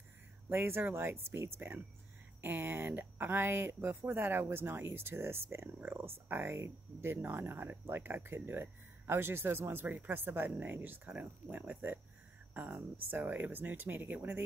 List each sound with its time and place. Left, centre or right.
0.5 s speech: right
5.8 s speech: right
6.0 s speech: right